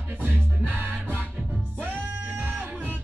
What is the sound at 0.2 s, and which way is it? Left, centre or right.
Music, right.